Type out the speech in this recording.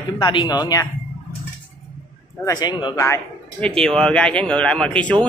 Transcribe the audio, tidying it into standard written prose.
Chúng ta đi ngược nha, chúng ta sẽ ngược lại cái chiều gai sẽ ngược lại, mà khi xuống.